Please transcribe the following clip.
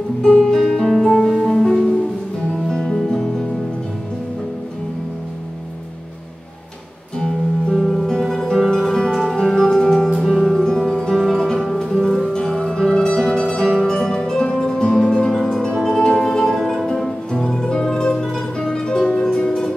(no speech)